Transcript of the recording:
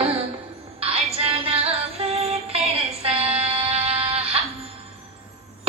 आजा ना अब तरसा।